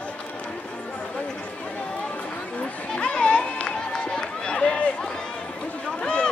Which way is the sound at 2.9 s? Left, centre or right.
Left.